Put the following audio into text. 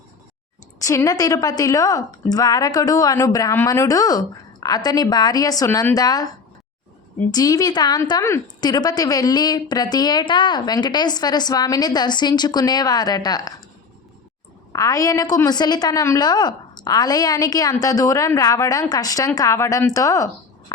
చిన్న తిరుపతిలో ద్వారకుడు అను బ్రాహ్మణుడు, అతని భార్య సునంద జీవితాంతం తిరుపతి వెళ్ళి ప్రతి ఏటా వెంకటేశ్వర స్వామిని దర్శించుకునేవారట. ఆయనకు ముసలితనంలో ఆలయానికి అంత దూరం రావడం కష్టం కావడంతో.